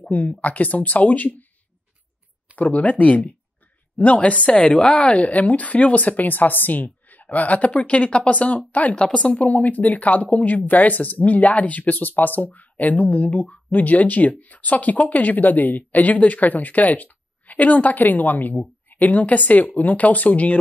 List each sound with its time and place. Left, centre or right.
0.1 s speech: left
2.5 s speech: left
8.9 s speech: left
9.2 s speech: left